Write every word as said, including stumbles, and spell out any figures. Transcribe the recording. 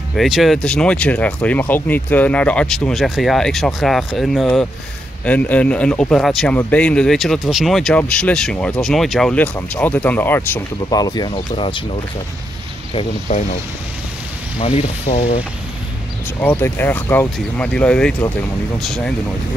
Weet je, het is nooit je recht hoor. Je mag ook niet uh, naar de arts toe en zeggen, ja, ik zou graag een, uh, een, een, een operatie aan mijn benen. Weet je, dat was nooit jouw beslissing hoor. Het was nooit jouw lichaam. Het is altijd aan de arts om te bepalen of jij een operatie nodig hebt. Kijk wat een puinhoop. Maar in ieder geval, uh, het is altijd erg koud hier. Maar die lui weten dat helemaal niet, want ze zijn er nooit. Ik